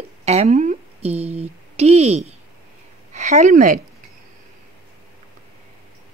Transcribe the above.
M E T, helmet.